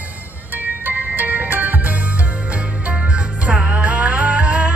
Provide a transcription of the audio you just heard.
さあ。